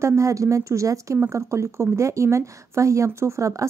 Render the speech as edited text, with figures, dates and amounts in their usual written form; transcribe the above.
هاد المنتوجات كما كنقول لكم دائما فهي متوفرة.